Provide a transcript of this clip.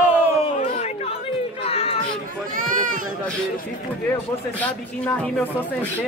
Pode crer, verdadeiro. Se fudeu, você sabe que na rima eu sou sensei.